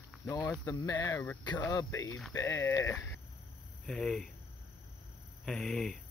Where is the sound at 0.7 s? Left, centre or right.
Centre.